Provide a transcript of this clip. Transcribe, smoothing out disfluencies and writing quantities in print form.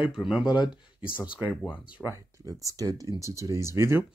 Remember that you subscribe once. Right, let's get into today's video.